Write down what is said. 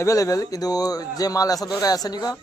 Available, কিন্তু যে মাল আসা দরকার আসেনি গো।